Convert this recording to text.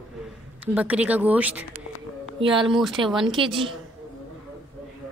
बकरी का गोश्त, ये आलमोस्ट है 1 kg।